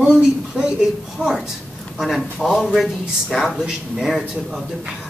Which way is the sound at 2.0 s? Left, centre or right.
Centre.